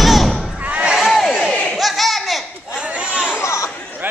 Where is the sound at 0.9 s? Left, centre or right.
Centre.